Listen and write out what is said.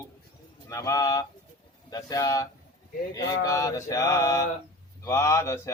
నవ, దశ, ఏకాదశ, ద్వాదశ.